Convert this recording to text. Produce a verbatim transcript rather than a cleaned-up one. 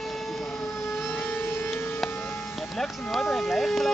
Er fliegst du nur gleich.